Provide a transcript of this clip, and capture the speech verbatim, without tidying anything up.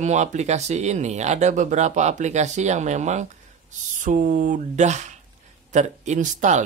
Semua aplikasi ini ada beberapa aplikasi yang memang sudah terinstal.